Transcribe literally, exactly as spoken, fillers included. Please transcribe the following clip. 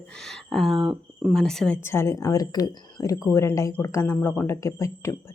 മനസ്സ് വെച്ചാൽ അവർക്ക് ഒരു കൂര ഉണ്ടാക്കി കൊടുക്കാൻ നമ്മളെ കൊണ്ടൊക്കെ പറ്റും.